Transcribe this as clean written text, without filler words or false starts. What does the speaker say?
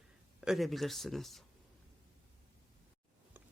örebilirsiniz.